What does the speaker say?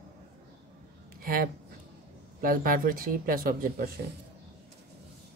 Have plus ভার্বের three plus object বসে।